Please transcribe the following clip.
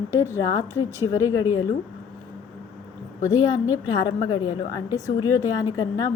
అంటే రాత్రి చివరి గడియలు, ఉదయాన్నే ప్రారంభ గడియలు. అంటే సూర్యోదయానికన్నా.